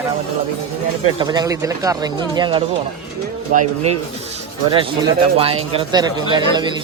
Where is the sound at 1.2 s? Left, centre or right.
Centre.